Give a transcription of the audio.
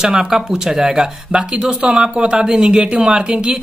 आपका पूछा जाएगा। बाकी दोस्तों हम आपको बता दें निगेटिव मार्किंग की।